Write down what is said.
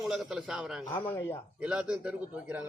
உலகத்துல சாவறாங்க. ஆமாங்க ஐயா. எல்லாத்துக்கும் தெருக்கூத்து வைக்கிறாங்க.